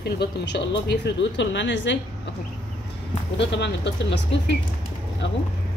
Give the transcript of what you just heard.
البط ما شاء الله بيفرد ويطول معانا إزاي اهو. وده طبعا البط المسكوفي اهو.